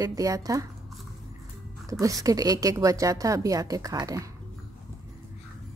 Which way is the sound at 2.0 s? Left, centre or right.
Centre.